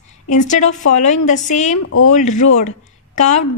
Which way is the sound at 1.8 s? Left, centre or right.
Left.